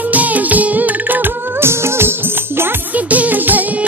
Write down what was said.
मैं दिल कहूँ या कि दिलबर।